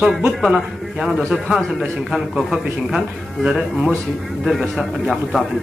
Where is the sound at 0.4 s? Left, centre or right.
Centre.